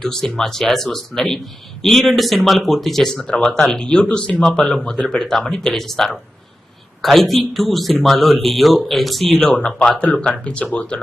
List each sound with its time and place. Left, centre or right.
0.0 s speech: centre
9.4 s speech: centre